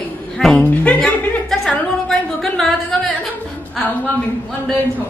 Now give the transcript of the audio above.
2 25. Chắc chắn luôn, hôm qua em vừa cân mà, tại sao lại ăn? À, hôm qua mình cũng ăn đêm rồi.